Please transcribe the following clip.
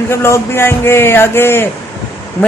के व्लॉग भी आएंगे आगे।